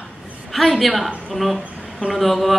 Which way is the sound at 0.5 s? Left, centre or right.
Centre.